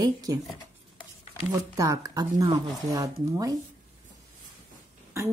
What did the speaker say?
Вот так, одна возле одной.